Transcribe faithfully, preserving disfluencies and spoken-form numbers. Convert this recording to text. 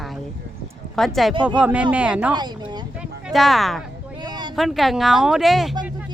ขวัญใจพ่อพ่อแม่แม่เนาะ จ้า เพิ่นก็เหงาเด้